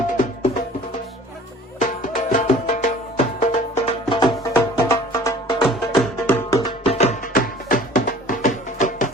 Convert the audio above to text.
(no speech)